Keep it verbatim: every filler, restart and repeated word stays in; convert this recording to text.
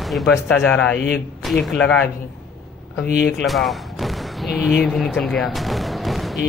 ये बचता जा रहा है। एक एक लगा अभी, अभी एक लगाओ, ये भी निकल गया। ये।